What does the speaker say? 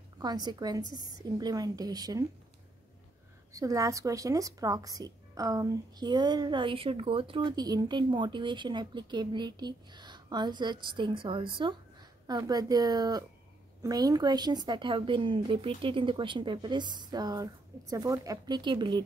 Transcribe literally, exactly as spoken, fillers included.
Consequences, implementation. So the last question is proxy. Um, here uh, you should go through the intent, motivation, applicability, all such things also. Uh, but the main questions that have been repeated in the question paper is uh, it's about applicability.